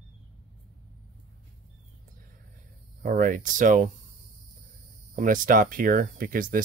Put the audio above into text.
All right, so I'm going to stop here because this